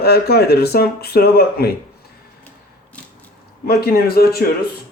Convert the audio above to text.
Eğer kaydırırsam kusura bakmayın. Makinemizi açıyoruz.